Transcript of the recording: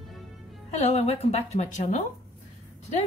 Hello and welcome back to my channel. Today